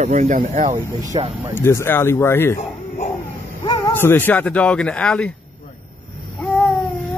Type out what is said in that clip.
Running down the alley, they shot him right This alley right here. So they shot the dog in the alley? Right.